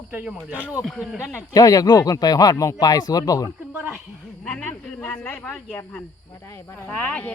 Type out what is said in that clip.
จะอยู่หม่องเดียว รูปขึ้นกันน่ะ เจ้าอยากลูกขึ้นไปฮอดหมองปลายสวดบ่หุ่น ขึ้นบ่ได้ นั่นนั่นคือนั่นได้บ่เหยียบหัน บ่ได้บ่ได้